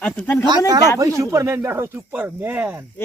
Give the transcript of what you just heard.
આ તો તને ખબર નહીં? તારો ભાઈ સુપરમેન બેઠો, સુપરમેન.